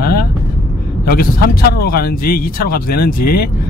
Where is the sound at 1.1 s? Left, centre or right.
Left.